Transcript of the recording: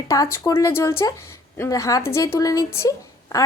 Touch করলে জ্বলছে, হাত যেই তুলে নিচ্ছি আর।